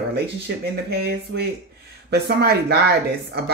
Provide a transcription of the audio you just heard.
A relationship in the past with, but somebody lied that's about.